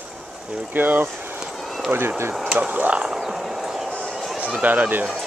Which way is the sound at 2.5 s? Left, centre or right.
Right.